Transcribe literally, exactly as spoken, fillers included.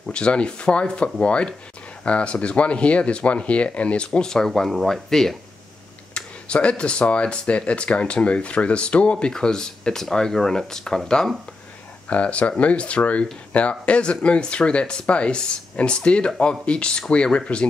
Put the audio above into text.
which is only five foot wide. Uh, so there's one here, there's one here, and there's also one right there. So it decides that it's going to move through this door because it's an ogre and it's kind of dumb. Uh, so it moves through. Now, as it moves through that space, instead of each square representing